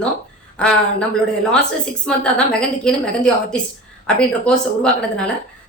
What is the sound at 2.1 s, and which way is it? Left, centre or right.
A woman's voice, centre.